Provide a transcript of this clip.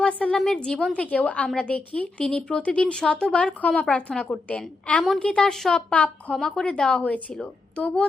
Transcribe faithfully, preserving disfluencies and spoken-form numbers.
ওয়াসাল্লামের জীবন থেকেও আমরা দেখি তিনি প্রতিদিন শতবার ক্ষমা প্রার্থনা করতেন। এমনকি তার সব পাপ ক্ষমা করে দেওয়া হয়েছিল, তবুও।